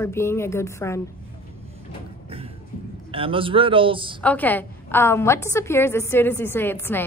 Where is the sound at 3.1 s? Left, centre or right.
Centre.